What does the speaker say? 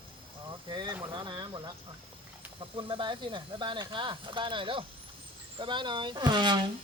โอเค หมดแล้วนะ หมดแล้วอ่ะขอบคุณ bye bye สิหน่อย bye bye หน่อยค่ะ bye bye หน่อยเร็ว bye bye หน่อย